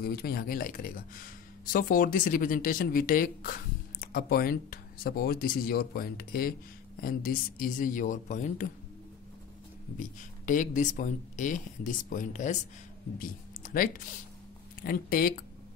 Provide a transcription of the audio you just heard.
के बीच में यहाँ कहीं लाई करेगा। So for this representation we take a point, suppose this is your point A and this is your point B. Take this point A and this point as B, right? And take